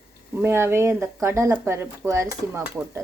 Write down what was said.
உண்மையாகவே இந்த கடலை பருப்பு அரிசி மாவு போட்ட.